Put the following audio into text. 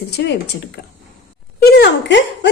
വേവിച്ചെടുക്കാം. ഇനി നമുക്ക്